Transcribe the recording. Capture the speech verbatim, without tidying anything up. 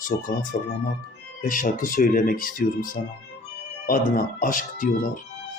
Sokağa fırlamak ve şarkı söylemek istiyorum sana. Adına aşk diyorlar.